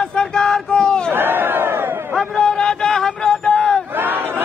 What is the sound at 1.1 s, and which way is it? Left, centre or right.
Crowd, right.